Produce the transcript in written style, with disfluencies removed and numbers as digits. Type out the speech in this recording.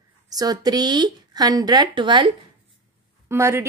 So 312 மறுபடியும்.